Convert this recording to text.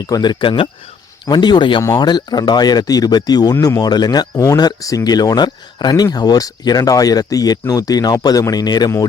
வந்திருக்காங்க. வண்டியுடைய மாடல் 2021 மாடலுங்க. Owner single owner. Running hours 2840 மணி நேரம் ஓடி.